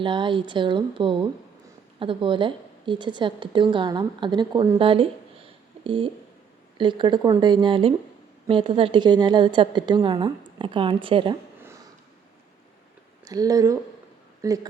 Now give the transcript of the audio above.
എല്ലാ ഈച്ചകളും പോവും. അതുപോലെ ഈച്ച ചത്തിട്ടും കാണാം. അതിനെ കൊണ്ടാൽ, ഈ ലിക്വിഡ് കൊണ്ടു കഴിഞ്ഞാൽ, മേത്ത് തട്ടിക്കഴിഞ്ഞാൽ അത് ചത്തിട്ടും കാണാം. ഞാൻ കാണിച്ചു തരാം. നല്ലൊരു ലിക്വിഡ്.